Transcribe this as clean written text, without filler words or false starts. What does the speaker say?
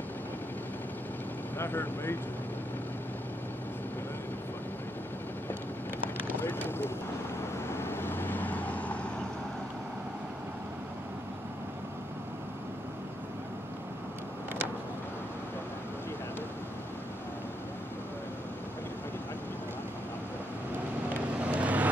And I heard Major. I said, man, that ain't no fucking Major. Major. Do you have it? I can get my laptop out.